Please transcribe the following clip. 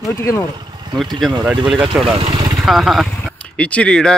100ക്ക് 100. 100ക്ക് 100. അടിപൊളി കച്ചവടമാണ്. ഇച്ചിരിയുടെ.